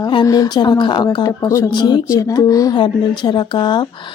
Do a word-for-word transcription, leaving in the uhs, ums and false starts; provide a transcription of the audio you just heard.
Handle ছাড়া cup খুঁজছি, কিন্তু হ্যান্ডেল ছাড়া কাপ।